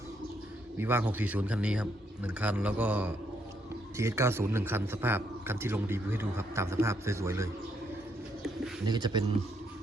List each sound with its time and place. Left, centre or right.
0.8 s a man's voice: centre
8.9 s a man's voice: centre